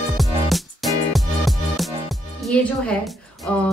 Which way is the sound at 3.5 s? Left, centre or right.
Centre.